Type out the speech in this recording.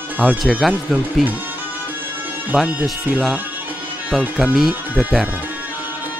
Els gegants del Pi van desfilar pel camí de terra.